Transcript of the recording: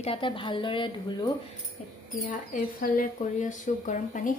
তাতে ভালদৰে ধুলোঁ। এতিয়া এইফালে কৰি আছোঁ গৰম পানী।